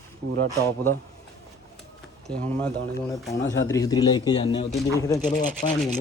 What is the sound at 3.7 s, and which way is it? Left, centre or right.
A man's voice, centre.